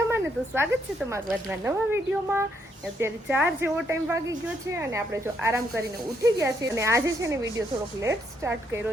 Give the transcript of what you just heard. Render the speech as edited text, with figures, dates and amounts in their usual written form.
મને તો સ્વાગત છે તમારું આજના નવા વિડીયોમાં. અત્યારે 4 જેવો ટાઈમ વાગી ગયો છે અને આપણે જો આરામ કરીને ઉઠી ગયા છે અને આજે છે ને વિડીયો થોડોક let start કર્યો.